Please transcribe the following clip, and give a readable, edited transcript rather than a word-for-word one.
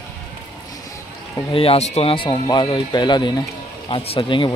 तो भाई आज तो यहाँ सोमवार, तो पहला दिन है, आज सजेंगे।